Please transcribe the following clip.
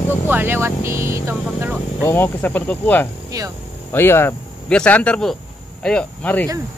Kokua lewat di Tompang Kalua. Oh, mau ke Sapan Kokua? Iya. Oh iya, biar saya antar, Bu. Ayo, mari.